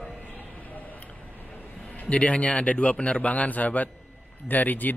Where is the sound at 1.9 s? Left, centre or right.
Left.